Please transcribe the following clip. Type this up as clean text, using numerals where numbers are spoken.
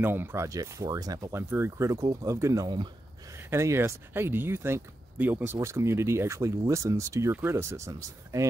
GNOME project, for example. I'm very critical of GNOME. And he asked, hey, do you think the open source community actually listens to your criticisms?